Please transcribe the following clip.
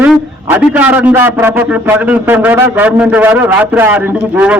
అధికారంగా ప్రకటించడం కూడా గవర్నమెంట్ వారు రాత్రి 6ంటికి జీవో.